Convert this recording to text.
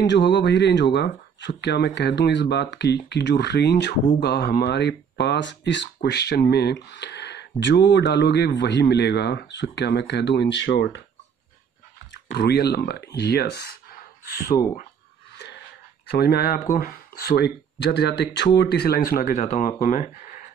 जो होगा वही रेंज होगा। सो क्या मैं कह दूं इस बात की कि जो रेंज होगा हमारे पास इस क्वेश्चन में जो डालोगे वही मिलेगा। सो क्या मैं कह दूं in short real number? Yes. So समझ में आया आपको? सो एक जाते जाते एक छोटी सी लाइन सुना के जाता हूं आपको मैं।